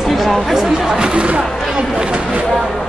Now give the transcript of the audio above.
Bravo.